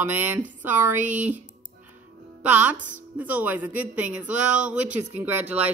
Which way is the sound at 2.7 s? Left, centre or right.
Right.